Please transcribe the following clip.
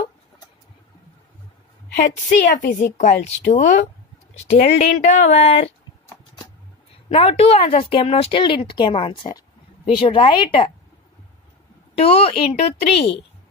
HCF is equals to, still didn't over. Now two answers came, no, still didn't came answer. We should write 2 into 3.